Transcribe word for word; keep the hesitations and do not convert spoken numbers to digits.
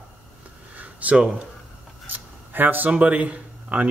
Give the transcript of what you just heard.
So have somebody on